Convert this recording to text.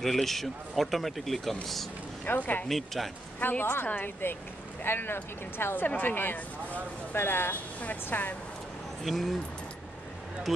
Relation automatically comes. Okay. But need time. Needs How long time. Do you think? I don't know if you can tell from my 17 months. hand, but how much time? In 2